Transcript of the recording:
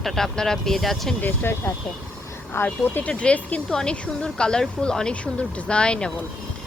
আপনারা পেয়ে যাচ্ছেন ড্রেসটার সাথে। আর প্রতিটা ড্রেস কিন্তু অনেক সুন্দর কালারফুল, অনেক সুন্দর ডিজাইনেবল।